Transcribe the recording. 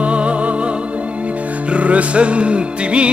resentimiento.